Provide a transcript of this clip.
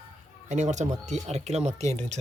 അതിന് കുറച്ച് മത്തി, 1/2 കിലോ മത്തി അതിന്റെ.